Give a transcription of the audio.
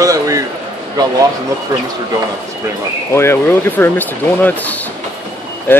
That we got lost and looked for a Mr. Donuts, pretty much. Oh yeah, we were looking for a Mr. Donuts.